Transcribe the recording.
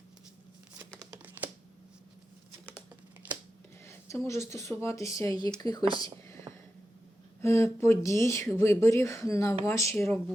Це може стосуватися якихось подій, виборів на вашій роботі.